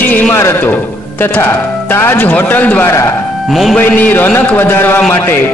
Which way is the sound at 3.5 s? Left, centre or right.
Centre.